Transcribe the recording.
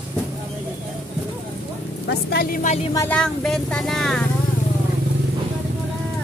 Basta lima-lima lang, benta na.